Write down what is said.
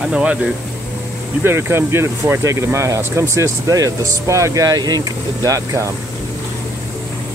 I know I do. You better come get it before I take it to my house. Come see us today at thespaguyinc.com.